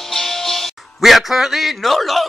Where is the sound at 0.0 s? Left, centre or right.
Centre.